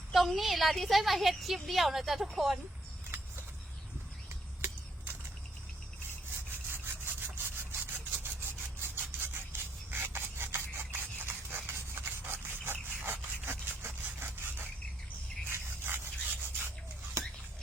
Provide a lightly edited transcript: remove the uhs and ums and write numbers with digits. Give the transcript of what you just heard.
ตรงนี้ล่ะที่ใช้มาเฮ็ดคลิปเดียวนะจ๊ะทุกคน